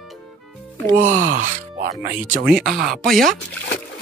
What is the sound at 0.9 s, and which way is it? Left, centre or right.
Speech, right.